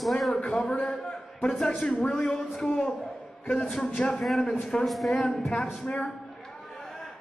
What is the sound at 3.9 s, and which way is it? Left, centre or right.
Speech, centre.